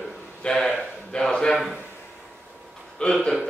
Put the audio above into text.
De az nem öltötte.